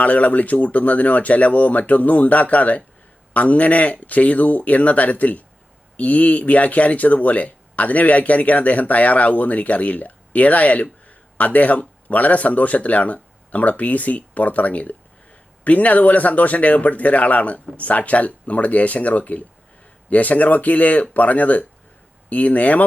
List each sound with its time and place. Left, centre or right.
0.0 s speech: left